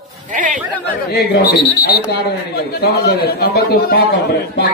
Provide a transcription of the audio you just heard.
ஏ கிரவுண்டில் அடுத்த ஆடும் அணிகள் செவன் பிரதர்ஸ் அம்பத்தூர் பாக்கம்.